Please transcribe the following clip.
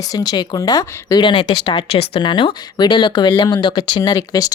ఆలస్యం చేయకుండా వీడియోనైతే స్టార్ట్ చేస్తున్నాను. వీడియోలోకి వెళ్ళే ముందు ఒక చిన్న రిక్వెస్ట్.